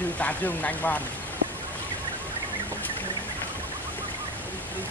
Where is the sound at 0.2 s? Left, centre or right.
Left.